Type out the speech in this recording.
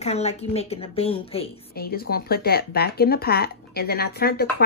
Kind of like you making a bean paste. And you're just gonna put that back in the pot. And then I turned the